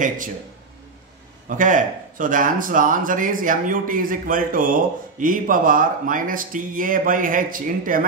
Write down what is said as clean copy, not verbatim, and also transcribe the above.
H. Okay, so the answer is MUT is equal to e power minus TA by H into.